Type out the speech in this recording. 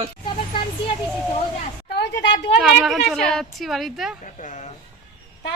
তবে আমি দিয়ে দিছি তো, ওই যে দাদু। তো আমরা এখন চলে যাচ্ছি বাড়িতে।